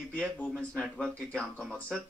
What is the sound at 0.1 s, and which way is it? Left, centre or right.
Speech, left.